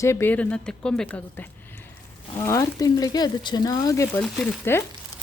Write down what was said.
ಬೇರನ್ನು ತೆಕ್ಕೊಬೇಕಾಗುತ್ತೆ. 6 ತಿಂಗಳಿಗೆ ಅದು ಚೆನ್ನಾಗೆ ಬಲ್ತಿರುತ್ತೆ.